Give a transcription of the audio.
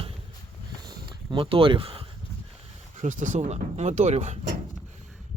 Моторів. Що стосовно моторів.